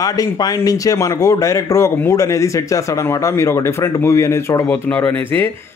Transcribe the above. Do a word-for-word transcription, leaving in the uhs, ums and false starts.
Starting point నుంచే మనకు director ఒక మూడ్ అనేది సెట్ చేస్తాడనమాట, మీరు ఒక డిఫరెంట్ మూవీ అనేది చూడబోతున్నారు అనేసి.